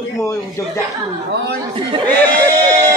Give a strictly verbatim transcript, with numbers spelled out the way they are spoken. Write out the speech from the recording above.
Mau Jogjaku. Oh,